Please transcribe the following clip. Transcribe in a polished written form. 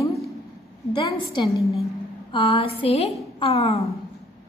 Then standing line. आ से आम।